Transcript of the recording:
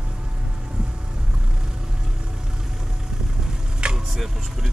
Тут все по.